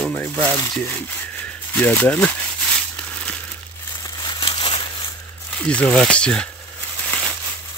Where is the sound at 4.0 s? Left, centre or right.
Centre.